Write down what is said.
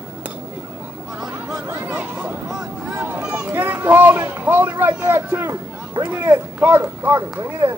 Get it and hold it. Hold it right there at 2. Bring it in. Carter, bring it in.